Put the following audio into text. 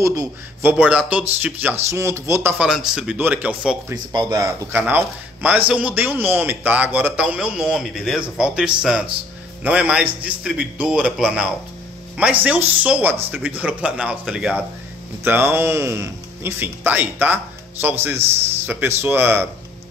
Vou abordar todos os tipos de assunto, vou estar falando de distribuidora, que é o foco principal do canal, mas eu mudei o nome, tá? Agora tá o meu nome, beleza? Walter Santos. Não é mais Distribuidora Planalto. Mas eu sou a Distribuidora Planalto, tá ligado? Então, enfim, tá aí, tá? Só vocês, se a pessoa.